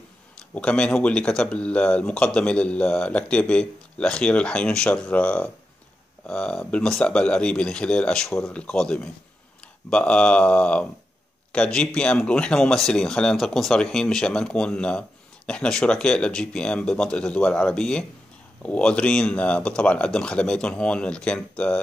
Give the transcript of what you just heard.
وكمان هو اللي كتب المقدمة لكتابي الأخير اللي حينشر بالمستقبل القريب، يعني خلال الأشهر القادمة. بقى ك GPM، ونحن ممثلين، خلينا نكون صريحين مشان ما نكون، نحن شركاء لل GPM بمنطقة الدول العربية، وقادرين بالطبع نقدم خدماتهم هون اللي كانت.